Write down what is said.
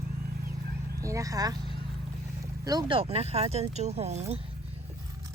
นี่นะคะ ลูกดกนะคะ จนจูหง